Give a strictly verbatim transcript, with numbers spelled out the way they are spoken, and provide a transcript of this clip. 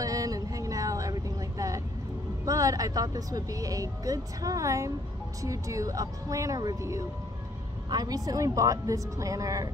And hanging out, everything like that. But I thought this would be a good time to do a planner review. I recently bought this planner.